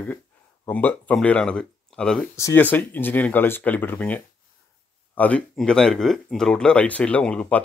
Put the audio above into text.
ரொம்ப ஃபெமிலியரானது. அதாவது CSI engineering college கேள்விப்பட்டிருப்பீங்க, அது இங்கே தான் இருக்குது. இந்த ரோட்டில் ரைட் சைடில் உங்களுக்கு.